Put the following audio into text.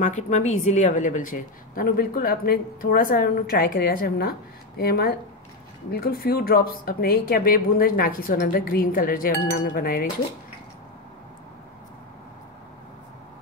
માર્કેટમાં બી easily available છે. તો આનું બિલકુલ આપણે થોડા સા એનું ટ્રાય કરી રહ્યા છે હમણાં. તો એમાં બિલકુલ ફ્યુ ડ્રોપ્સ આપણે એક યા બે બૂંદ જ નાખીશું આના અંદર ગ્રીન કલર જે હમણાં અમે બનાવી રહી છું.